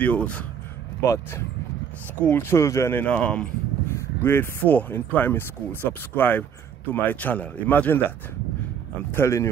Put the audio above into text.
Videos, but school children in grade 4 in primary school subscribe to my channel. Imagine that. I'm telling you.